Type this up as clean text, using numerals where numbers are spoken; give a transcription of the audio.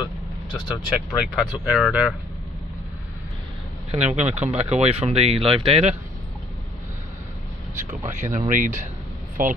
Just to check brake pads error there. Okay, now we're going to come back away from the live data. Let's go back in and read fault.